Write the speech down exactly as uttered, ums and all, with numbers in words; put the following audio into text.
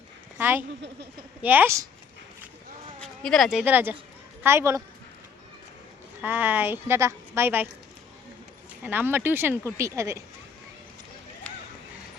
Hi Yash, इधर आजा, इधर आजा. Hi polo. Hi, tata, bye bye. நம்ம டியூஷன் குட்டி அது.